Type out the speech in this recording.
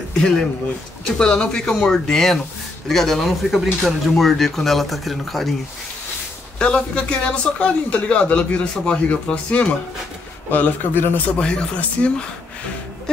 Ele é muito... Tipo, ela não fica mordendo, tá ligado? Ela não fica brincando de morder quando ela tá querendo carinho. Ela fica querendo só carinho, tá ligado? Ela vira essa barriga pra cima. Ó, ela fica virando essa barriga pra cima.